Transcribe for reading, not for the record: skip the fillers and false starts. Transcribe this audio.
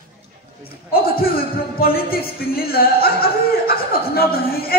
Okathuiwui politics binglila, arui akhama khanaoda hi